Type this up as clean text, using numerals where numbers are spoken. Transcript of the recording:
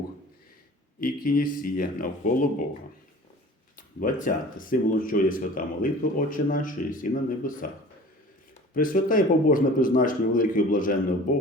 І кінісія навколо Бога. 20. Символом що є свята молитва «Отче наш, що єси на небесах». Пресвята і побожне призначення великого блаженного Бога.